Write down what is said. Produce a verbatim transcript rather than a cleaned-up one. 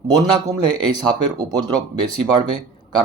বন্যা কমলে এই সাপের উপদ্রব বেশি বাড়বে। কারণ।